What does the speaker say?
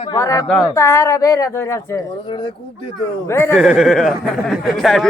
পরে কুত্তা হেরা বেরা ধরেছে। বেরা।